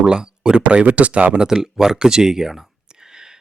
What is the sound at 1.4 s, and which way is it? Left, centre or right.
Speech, centre.